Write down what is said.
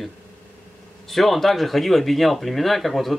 Все, он также ходил, объединял племена, как вот.